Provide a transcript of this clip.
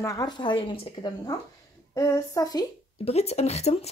أنا عارفها يعني متأكدة منها. صافي بغيت نختم.